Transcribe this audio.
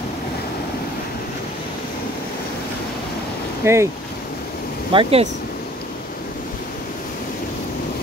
Hey, Marcus.